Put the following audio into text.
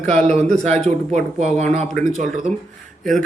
காலில் வந்து சாய்ச்சி விட்டு போட்டு போகணும் அப்படின்னு சொல்கிறதும் எதுக்கு?